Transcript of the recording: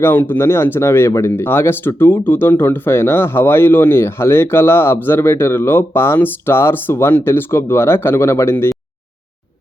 ఉంటుందని అంచనా వేయబడింది. ఆగస్టు 2, 2025 హవాయిలోని హలేకలా అబ్జర్వేటరీలో pan stars 1 telescope ద్వారా కనుగొనబడింది.